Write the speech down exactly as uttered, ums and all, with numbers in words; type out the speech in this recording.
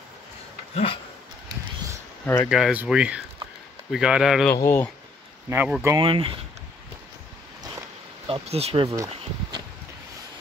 All right, guys, we we got out of the hole. Now we're going up this river.